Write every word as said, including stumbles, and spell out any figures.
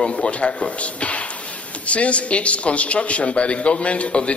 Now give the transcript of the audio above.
From Port Harcourt. Since its construction by the government of the